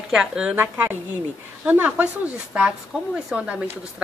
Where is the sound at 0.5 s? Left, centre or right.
Right.